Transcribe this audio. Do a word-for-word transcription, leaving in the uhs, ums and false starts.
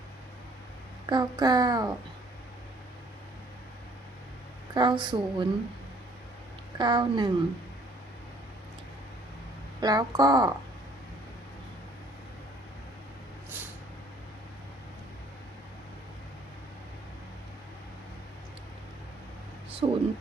เก้าเก้า เก้าศูนย์ เก้าหนึ่ง แล้วก็ ศูนย์